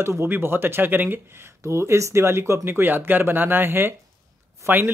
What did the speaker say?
तो वो भी बहुत अच्छा करेंगे। तो इस दिवाली को अपने को यादगार बनाना है। फाइनली।